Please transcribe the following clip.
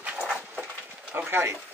Okay.